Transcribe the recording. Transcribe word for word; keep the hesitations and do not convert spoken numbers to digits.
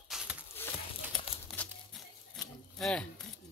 É.